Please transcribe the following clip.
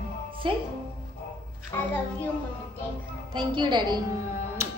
Say. I love you, Mummy. Thank you, Daddy.